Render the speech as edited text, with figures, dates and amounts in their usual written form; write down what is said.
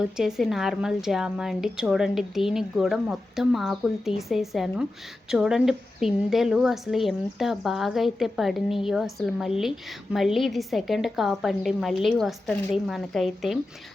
వచ్చేసి నార్మల్ జామ అండి. చూడండి, దీనికి కూడా మొత్తం ఆకులు తీసేసాను. చూడండి, పిందెలు అసలు ఎంత బాగా అయితే పడినాయో అసలు. మళ్ళీ మళ్ళీ ఇది సెకండ్ కాప్ అండి, మళ్ళీ వస్తుంది మనకైతే.